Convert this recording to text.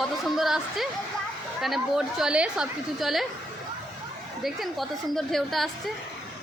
কত সুন্দর আসছে, এখানে বোট চলে, সব কিছু চলে। দেখছেন কত সুন্দর ঢেউটা আসছে।